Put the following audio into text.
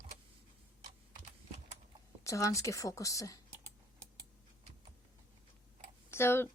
Циганські фокуси. Це.